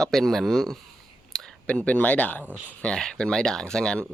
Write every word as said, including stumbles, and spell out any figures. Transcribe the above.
ก็เป็นเหมือน เป็นเป็นไม้ด่างไงเป็นไม้ด่างซะงั้น